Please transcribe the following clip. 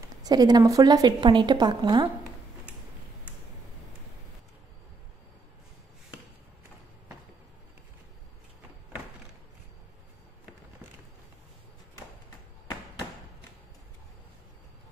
சரி, இதை நம்ம ஃபுல்லாக ஃபிட் பண்ணிவிட்டு பார்க்கலாம்.